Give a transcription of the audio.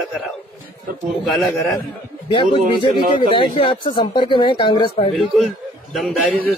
कराओ, मुकाला करा। भैया, कुछ बीजेपी के विधायक भी आपसे संपर्क में है कांग्रेस पार्टी? बिल्कुल दमदारी से।